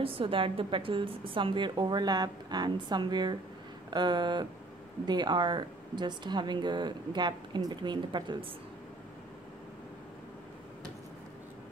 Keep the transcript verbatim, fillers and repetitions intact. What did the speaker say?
So that the petals somewhere overlap and somewhere uh, they are just having a gap in between the petals.